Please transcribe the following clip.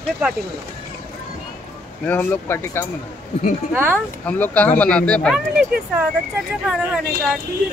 पे पार्टी मनाओ। नहीं, हम लोग पार्टी कहाँ मनाते? हाँ? हम लोग कहाँ मनाते हैं पार्टी? फैमिली के साथ अच्छा अच्छा खाना खाने का।